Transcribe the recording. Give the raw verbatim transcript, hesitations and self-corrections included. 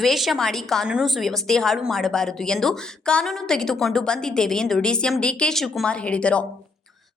ದ್ವೇಷ ಮಾಡಿ ಕಾನೂನು ಸುವ್ಯವಸ್ಥೆ ಹಾಳು ಮಾಡಬಾರದು ಎಂದು ಕಾನೂನು ತೆಗೆದುಕೊಂಡು ಬಂದಿದ್ದೇವೆ ಎಂದು ಡಿಸಿಎಂ ಡಿಕೆ ಶಿವಕುಮಾರ್ ಹೇಳಿದರು.